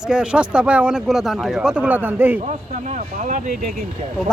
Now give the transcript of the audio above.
আজকে সস্তা পায় অনেকগুলো ধান কিনছে। কতগুলো ধান দেখি?